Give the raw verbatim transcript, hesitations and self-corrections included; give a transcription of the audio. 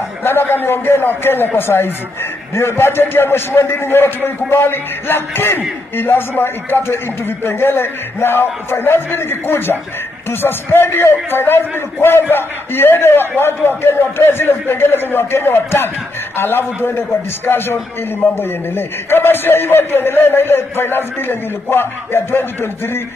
Nataka niongee na Wakenya kwa saa hizi. Ndio bajeti ya Mheshimiwa Ndindi Nyoro tumeikubali, lakini lazima ikatwe into vipengele, na finance bill ikikuja tususpend hiyo finance bill kwanza, iende wa- watu wa Kenya watoe zile vipengele zenye Wakenya wataki, alafu tuende kwa discussion ili mambo iendelee. Kama sio hivyo, tuendelee na ile finance bill yenye ilikuwa ya elfu mbili ishirini na tatu.